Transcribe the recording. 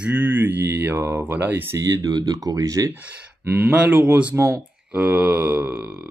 Vu et voilà, essayer de corriger. Malheureusement,